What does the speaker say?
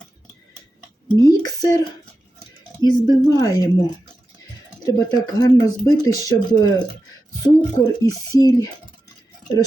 Міксер і збиваємо. Треба так гарно збити, щоб цукор і сіль.